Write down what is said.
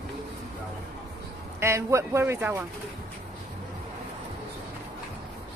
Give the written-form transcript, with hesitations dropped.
And where is that one?